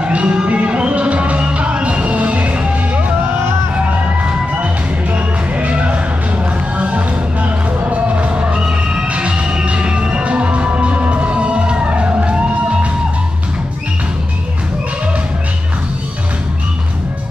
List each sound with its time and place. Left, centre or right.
0.0 s music: right
5.1 s music: right